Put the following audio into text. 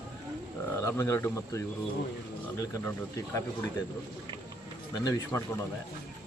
ರಾಮಲಿಂಗಾರೆಡ್ಡಿ ಮತ್ತು ಇವರು Neelakantha tea coffee ಕುಡಿತಾಯಿದ್ರು. ನನ್ನೇ ವಿಶ್ ಮಾಡ್ಕೊಂಡವನೆ.